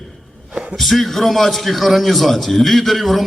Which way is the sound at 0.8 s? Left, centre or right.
Centre.